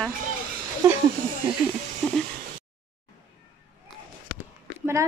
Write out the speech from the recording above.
Marami.